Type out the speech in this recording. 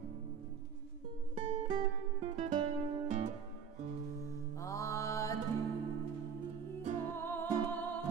Addio.